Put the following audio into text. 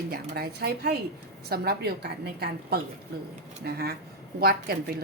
อย่างไรใช้ไพ่สำรับเดียวกันในการเปิดเลยนะคะวัดกันไปเลย